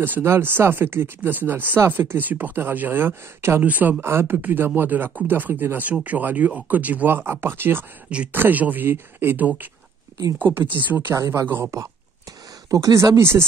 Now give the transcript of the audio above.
Nationale, ça affecte l'équipe nationale, ça affecte les supporters algériens, car nous sommes à un peu plus d'un mois de la Coupe d'Afrique des Nations qui aura lieu en Côte d'Ivoire à partir du 13 janvier, et donc une compétition qui arrive à grands pas. Donc les amis, c'est